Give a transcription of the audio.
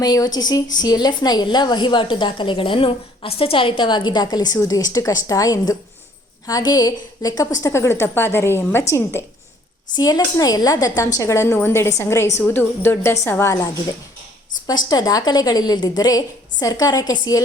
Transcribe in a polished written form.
ಯೋಚಿಸಿ, ಸಿಎಲ್ಎಫ್ನ ಎಲ್ಲ ವಹಿವಾಟು ದಾಖಲೆಗಳನ್ನು ಹಸ್ತಚಾಲಿತವಾಗಿ ದಾಖಲಿಸುವುದು ಎಷ್ಟು ಕಷ್ಟ ಎಂದು. ಹಾಗೆಯೇ ಲೆಕ್ಕಪುಸ್ತಕಗಳು ತಪ್ಪಾದರೆ ಎಂಬ ಚಿಂತೆ. ಸಿಎಲ್ಎಫ್ನ ಎಲ್ಲ ದತ್ತಾಂಶಗಳನ್ನು ಒಂದೆಡೆ ಸಂಗ್ರಹಿಸುವುದು ದೊಡ್ಡ ಸವಾಲಾಗಿದೆ. ಸ್ಪಷ್ಟ ದಾಖಲೆಗಳಿಲ್ಲದಿದ್ದರೆ ಸರ್ಕಾರಕ್ಕೆ.